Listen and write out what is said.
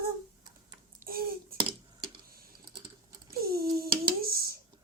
Evet. Bir.